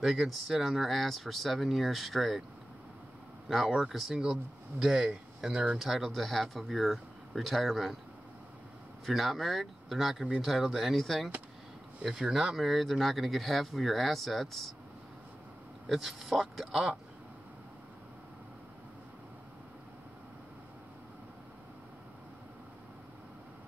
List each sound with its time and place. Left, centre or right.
0.0 s speech: centre
3.4 s speech: centre
4.2 s speech: centre
5.8 s speech: centre
9.0 s speech: centre
12.0 s speech: centre
15.9 s speech: centre